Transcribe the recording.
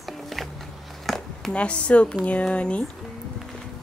Nestle punya ni.